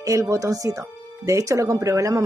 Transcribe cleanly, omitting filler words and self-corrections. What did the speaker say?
el botoncito. De hecho, lo comprobó la mamá.